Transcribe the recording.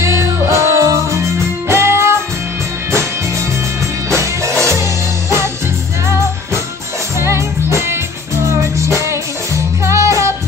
Oh, yeah. You've been singing about yourself on a plane, plane for a change. Cut up.